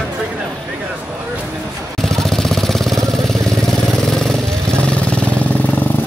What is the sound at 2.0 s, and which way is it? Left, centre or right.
Vehicle, centre.